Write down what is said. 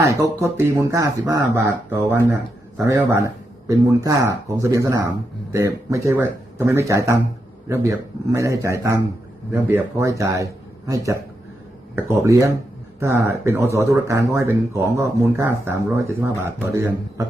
เขาตีมูลค่า15 บาทต่อวันน่ะ300 บาทน่ะเป็นมูลค่าของเสบียงสนาม แต่ไม่ใช่ว่าทำไมไม่จ่ายตังค์ระเบียบไม่ได้จ่ายตังค์ระเบียบเขาให้จ่ายให้จัด ประกอบเลี้ยง ถ้าเป็นอสธุรการเขาให้เป็นของก็มูลค่า 375 บาทต่อเดือน